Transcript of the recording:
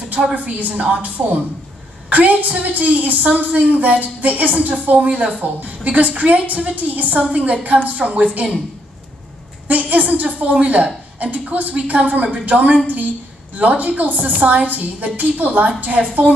Photography is an art form. Creativity is something that there isn't a formula for, because creativity is something that comes from within. There isn't a formula. And because we come from a predominantly logical society that people like to have formulas.